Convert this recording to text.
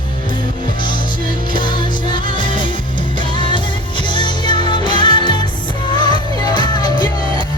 มันจะเข้าใจ แต่ละคืนยาวนานและแสนยากเย็น